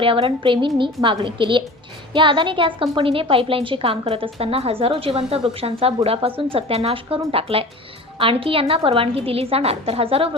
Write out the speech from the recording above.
पर्यावरण प्रेमींनी मागणी केली आहे. या अदानी गॅस कंपनीने पाईपलाईनचे काम करत असताना हजारो जिवंत वृक्षांचा बुडापासून सत्यानाश करून टाकलाय. आणखी यांना परवानगी दिली जाणार तर हजारो.